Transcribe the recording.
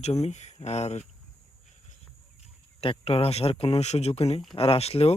জমি, আর ট্রাক্টর আসার কোনো সুযোগ নেই, আর আসলেও।